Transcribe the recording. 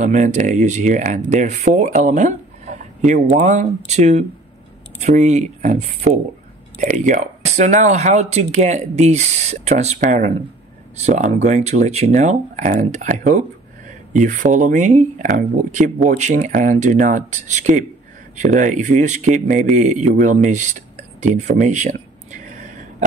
Element I use here, and there are four elements here, 1, 2, 3, and 4. There you go. So now how to get this transparent? So I'm going to let you know, and I hope you follow me and keep watching and do not skip. So that if you skip, maybe you will miss the information.